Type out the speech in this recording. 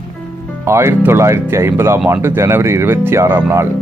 1950ஆம் ஆண்டு ஜனவரி 26ஆம் நாள்.